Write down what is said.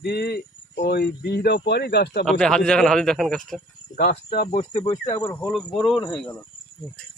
দিয়ে ওই বীজ দেওয়ার পরেই গাছটা আপনি হাতে দেখান, হাতে দেখান গাছটা। গাছটা বসতে বসতে একবার হলুদ বরণ হয়ে গেল।